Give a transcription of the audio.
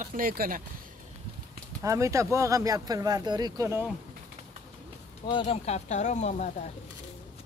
نکنه. همیتا باغم یک فیلم برداری کنم. بازم کفترام آمده.